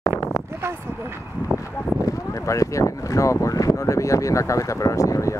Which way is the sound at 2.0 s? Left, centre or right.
Left.